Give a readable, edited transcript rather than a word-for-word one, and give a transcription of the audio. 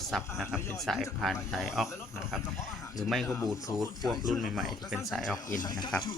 ศัพท์นะครับ เป็นสายผ่านสาย aux นะครับ หรือไม่ก็บลูทูธพวกรุ่นใหม่ๆ ที่เป็นสาย aux in นะครับ